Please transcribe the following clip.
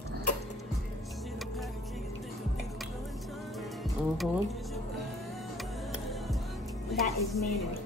That is manners.